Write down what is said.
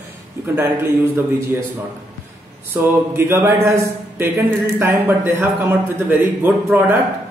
You can directly use the VGA slot. So Gigabyte has taken little time, but they have come up with a very good product.